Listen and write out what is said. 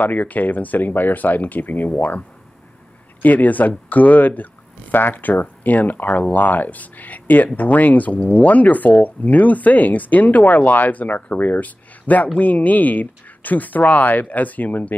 Out of your cave and sitting by your side and keeping you warm. It is a good factor in our lives. It brings wonderful new things into our lives and our careers that we need to thrive as human beings.